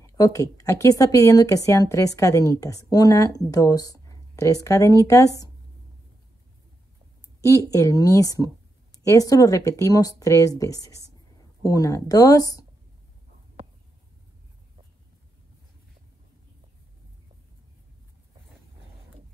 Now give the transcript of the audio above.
Ok, aquí está pidiendo que sean 3 cadenitas. 1, 2, 3 cadenitas. Y el mismo. Esto lo repetimos 3 veces. 1, 2.